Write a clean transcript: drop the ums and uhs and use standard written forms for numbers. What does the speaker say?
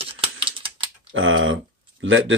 Let this